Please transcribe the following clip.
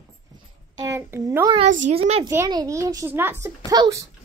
And Nora's using my vanity, and she's not supposed.